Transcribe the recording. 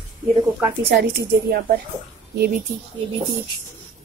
ये देखो काफ़ी सारी चीज़ें थी यहाँ पर, ये भी थी, ये भी थी।